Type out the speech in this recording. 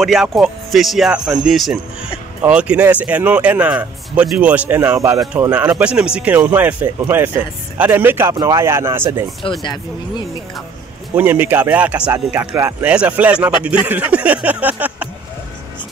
Wɔde akɔ facial foundation. Okay, na yɛ sɛ ɛno ɛna body wash ɛna ɔba abɛtɔn. Na anɔpɛ sɛ na mesi kan, wo ho ayɛ fɛ, wo ho ayɛ fɛ. Adɛ makeup na wayɛ anaasɛ dɛn? Oh, dabi, menyɛ makeup. Wonyɛ makeup, ɛyɛ akasa aden kakra na yɛ sɛ flex na aba bebree.